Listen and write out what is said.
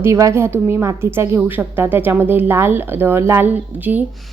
दिवा घ्या, तुम्ही मातीचा घेऊ शकता. त्याच्यामध्ये लाल लाल जी